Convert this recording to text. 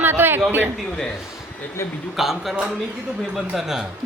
તો active. Active રહે એટલે બીજું કામ કરવાનું નહીં કીધું ભાઈ બંધાના.